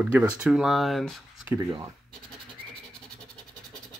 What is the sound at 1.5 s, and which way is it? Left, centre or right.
Speech, centre.